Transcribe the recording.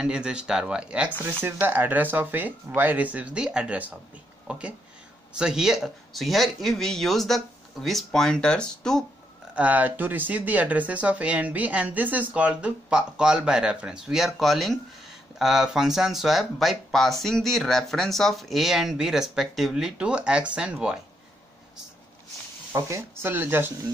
And is star y. X receives the address of A, Y receives the address of B. Okay, so here if we use the vis pointers to receive the addresses of A and B, and this is called the call by reference. We are calling function swap by passing the reference of A and B respectively to X and Y. Okay, so just